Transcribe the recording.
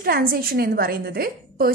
Transaction എന്ന് പറയുന്നത്.